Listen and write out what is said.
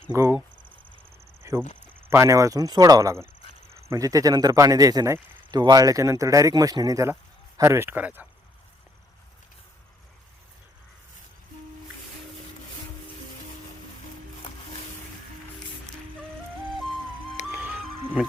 गहू ह्यो पाण्यावरून सोडावा लागेल, म्हणजे त्याच्यानंतर पाणी द्यायचं नाही, तो वाळल्याच्या नंतर डायरेक्ट मशीनने त्याला हार्वेस्ट करायचा.